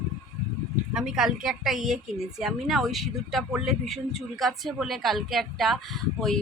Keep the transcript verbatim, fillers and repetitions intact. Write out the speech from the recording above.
আমি কালকে একটা ইয়ে কিনেছি। আমি না ওই সিঁদুরটা পরলে ভীষণ চুলকাচ্ছে বলে কালকে একটা ওই।